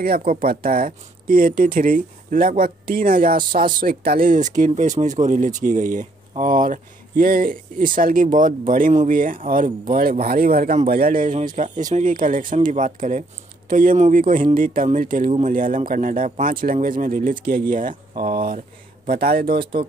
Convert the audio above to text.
कि आपको पता है कि 83 लगभग 3741 स्क्रीन पे इस मूवी को रिलीज की गई है और ये इस साल की बहुत बड़ी मूवी है और बड़े भारी भरकम बजट है इसमें इसका। इसमें की कलेक्शन की बात करें तो ये मूवी को हिंदी, तमिल, तेलुगु, मलयालम, कर्नाटक 5 लैंग्वेज में रिलीज़ किया गया है। और बता दें दोस्तों।